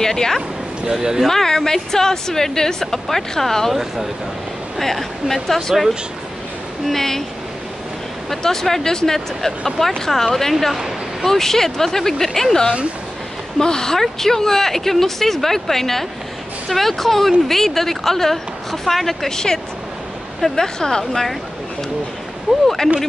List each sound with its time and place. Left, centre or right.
0.0 s a woman's voice: centre
0.9 s speech: centre
1.2 s a woman's voice: centre
4.7 s speech: centre
6.9 s a woman's voice: centre
8.3 s a woman's voice: centre
22.5 s speech: centre